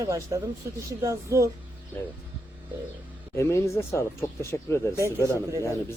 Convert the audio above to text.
Başladım. Süt işi biraz zor. Evet. Emeğinize sağlık. Çok teşekkür ederiz Sibel Ben teşekkür Hanım. ederim. Yani biz